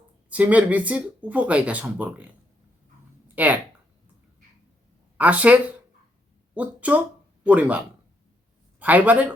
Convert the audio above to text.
সিমের বিচির উপকারিতা সম্পর্কে। ১. আঁশের উচ্চ পরিমাণ, ফাইবারের।